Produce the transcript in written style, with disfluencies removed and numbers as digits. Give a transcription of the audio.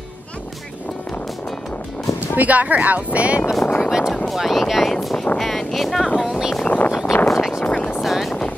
We got her outfit before we went to Hawaii, guys, and it not only completely protects you from the sun,